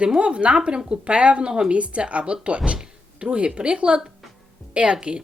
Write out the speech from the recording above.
Йдемо в напрямку певного місця або точки. Другий приклад. Er geht.